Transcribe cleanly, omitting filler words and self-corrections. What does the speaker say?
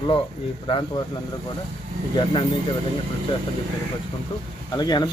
ఈ ప్రాంత వాసులందరూ కూడా ఈ గడ్డను అందించే విధంగా కృషి చేస్తారని చెప్పి తెలియపరుచుకుంటూ, అలాగే 80.